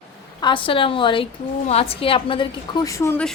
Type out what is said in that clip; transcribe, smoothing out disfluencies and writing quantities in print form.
আসসালামু আলাইকুম। আজকে আপনাদেরকে খুব সুন্দর।